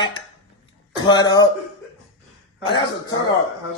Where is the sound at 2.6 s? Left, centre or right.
Centre.